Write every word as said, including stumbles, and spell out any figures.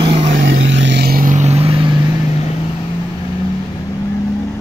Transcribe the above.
(no speech)